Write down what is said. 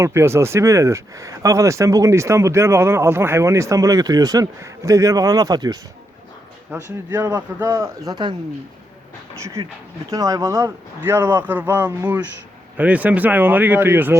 Piyasası böyledir. Arkadaş sen bugün İstanbul, Diyarbakır'dan aldığın hayvanı İstanbul'a götürüyorsun. Bir de Diyarbakır'a laf atıyorsun. Ya şimdi Diyarbakır'da zaten çünkü bütün hayvanlar Diyarbakır, Van, Muş. Yani sen bizim hayvanları Hakkari. götürüyorsun.